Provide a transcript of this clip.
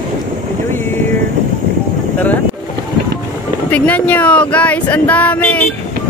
Happy New Year! Tara! Tignan nyo guys, ang dami.